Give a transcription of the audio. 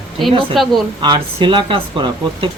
এই মুখটা গোল। আর সেলা কাজ করা প্রত্যেক।